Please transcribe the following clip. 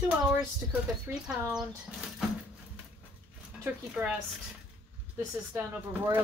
2 hours to cook a 3-pound turkey breast. This is done over royal.